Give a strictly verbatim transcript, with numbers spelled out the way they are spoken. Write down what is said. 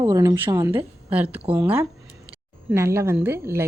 ஒரு நிமிஷம் வந்து வறுத்துக்கோங்க. நல்லா வந்து லை.